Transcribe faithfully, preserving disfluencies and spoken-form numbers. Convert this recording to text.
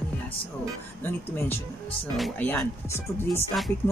Nila. So, no need to mention. So, ayan. So, for today's topic, no,